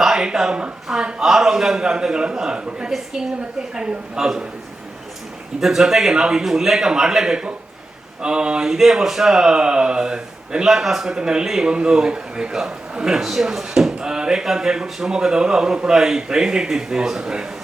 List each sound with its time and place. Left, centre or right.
0.0 s speech: centre
5.5 s speech: centre